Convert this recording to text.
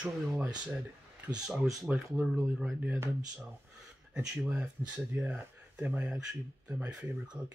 Really all I said, because I was like literally right near them. So, and she laughed and said, "Yeah, they're my favorite cookie."